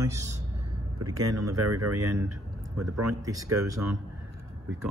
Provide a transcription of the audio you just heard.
Nice, but again on the very, very end where the brake disc goes on, we've got